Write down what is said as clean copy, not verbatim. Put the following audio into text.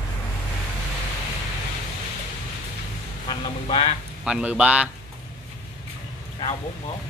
Hoành là 13. Hoành 13. Cao 41.